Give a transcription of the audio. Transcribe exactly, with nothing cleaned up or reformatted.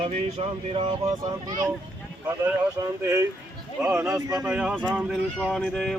શાંતિરાપ શાંતિરો હદય શાંતિ વનસ્પતય શાંતિર્વિશ્વાનિ દેવ.